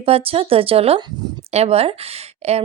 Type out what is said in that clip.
পাচ্ছ। তো চলো এবার এর।